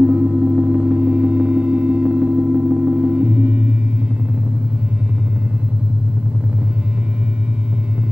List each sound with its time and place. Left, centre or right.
0.0 s gong: right